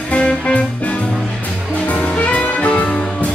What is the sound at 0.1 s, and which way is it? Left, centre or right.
Music, left.